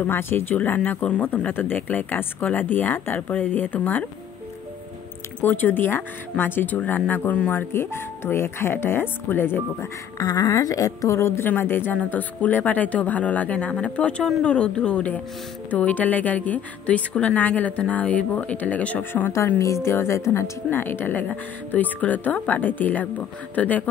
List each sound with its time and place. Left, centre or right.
0.0 s speech: left
0.6 s a woman's voice: left
5.4 s a woman's voice: left
7.7 s speech: left
10.1 s a woman's voice: left
19.6 s a woman's voice: left